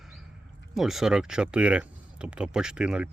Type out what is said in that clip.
0,44, тобто почти 0,5.